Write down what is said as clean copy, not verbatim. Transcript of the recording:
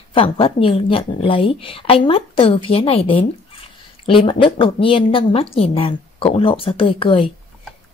Phảng phất như nhận lấy ánh mắt từ phía này đến. Lý Mạn Đức đột nhiên nâng mắt nhìn nàng, cũng lộ ra tươi cười.